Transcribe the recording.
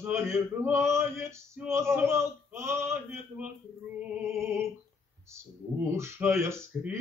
Замирает, все смолкает вокруг, слушая скрип.